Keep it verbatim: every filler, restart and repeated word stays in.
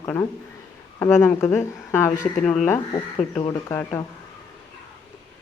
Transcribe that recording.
അപ്പോൾ നമുക്കിത് ആവശ്യത്തിനുള്ള ഉപ്പിട്ട് കൊടുക്കാം കേട്ടോ.